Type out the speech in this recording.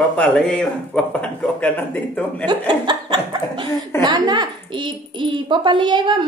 પપ્પા લઈ આવ્યા, પપ્પાને કોકે નથી દીધું ને. ના ના, ઈ પપ્પા લઈ આવ્યા.